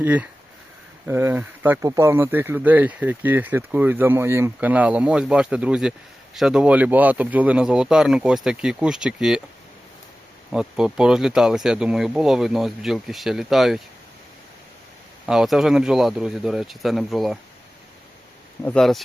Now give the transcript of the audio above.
І так попав на тих людей, які слідкують за моїм каналом. Ось бачите, друзі, ще доволі багато бджоли на золотарнику. Ось такі кущики. От порозліталися, я думаю, було видно, ось бджілки ще літають. А оце вже не бджола, друзі, до речі, це не бджола. А зараз.